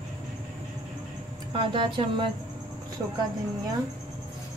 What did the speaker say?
आधा चम्मच सूखा धनिया।